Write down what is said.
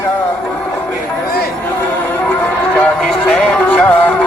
Shah.